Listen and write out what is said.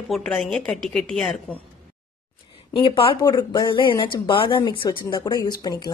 போட்டுறாதீங்க, கட்டி கட்டியாக இருக்கும். நீங்கள் பால் பவுடருக்கு பதிலாக எதனாச்சும் பாதாம் மிக்ஸ் வச்சுருந்தா கூட யூஸ் பண்ணிக்கலாம்.